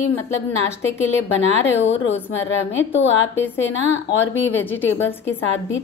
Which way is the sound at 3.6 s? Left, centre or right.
Left.